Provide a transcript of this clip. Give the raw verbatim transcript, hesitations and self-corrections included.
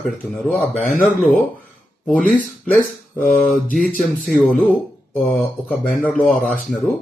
పెడుతున్నారు. ఆ బ్యానర్ లో police plus GHMC వాళ్ళు ఒక బ్యానర్ లో రాసినారు.